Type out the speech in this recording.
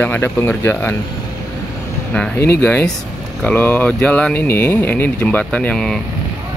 Ada pengerjaan. Nah, ini guys, kalau jalan ini di jembatan yang